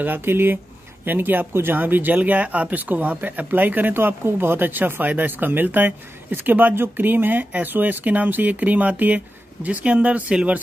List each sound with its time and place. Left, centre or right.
0.0 s speech: right